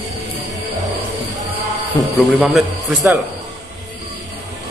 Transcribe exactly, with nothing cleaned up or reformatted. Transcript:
Belum lima menit freestyle.